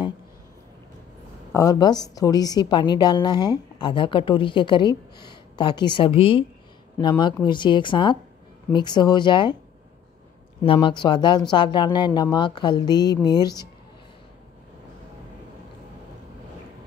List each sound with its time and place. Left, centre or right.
1.5 s a woman's voice: centre
10.6 s a woman's voice: left